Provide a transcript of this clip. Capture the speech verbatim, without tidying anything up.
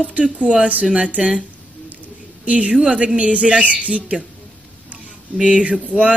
N'importe quoi ce matin. Il joue avec mes élastiques. Mais je crois.